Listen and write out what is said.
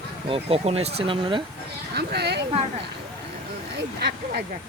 ও, কখন এসছেন আপনারা? আমরা এই 1টা বাজে।